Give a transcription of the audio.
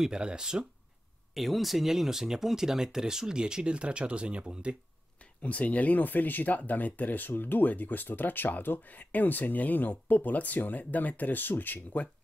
Qui per adesso, e un segnalino segnapunti da mettere sul 10 del tracciato segnapunti. Un segnalino felicità da mettere sul 2 di questo tracciato e un segnalino popolazione da mettere sul 5.